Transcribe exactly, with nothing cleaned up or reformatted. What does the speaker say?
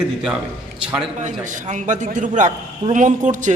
দিতে হবে, ছাড়ের কোনো জায়গা নেই। সাংবাদিকদের উপর আক্রমণ করছে।